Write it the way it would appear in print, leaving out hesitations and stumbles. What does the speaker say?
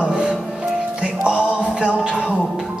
They all felt hope.